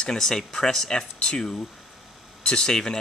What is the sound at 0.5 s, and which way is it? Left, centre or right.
Speech, left.